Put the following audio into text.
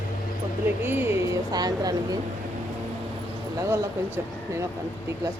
పొద్దునకి సాయంత్రానికి ఎలాగోలా కొంచెం నేను ఒక టీ గ్లాస్.